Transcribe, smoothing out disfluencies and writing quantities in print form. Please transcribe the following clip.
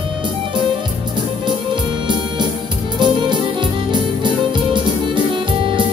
(no speech)